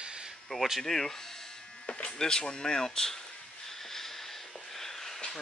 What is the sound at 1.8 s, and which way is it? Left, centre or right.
Speech, left.